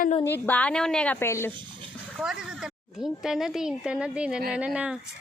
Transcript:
నువ్వు నీకు బాగానే ఉన్నాయిగా పేర్లు. దీంతన దీంతన దిననన.